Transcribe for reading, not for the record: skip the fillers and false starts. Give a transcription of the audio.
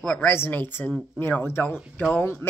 What resonates and, you know, don't.